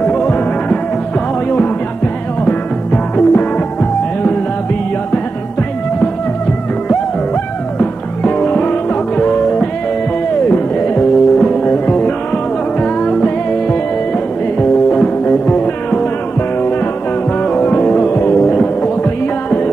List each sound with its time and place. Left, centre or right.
0.0 s music: left
2.4 s music: left
7.8 s music: left
17.4 s music: left